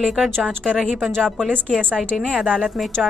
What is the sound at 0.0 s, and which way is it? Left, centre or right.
Speech, centre.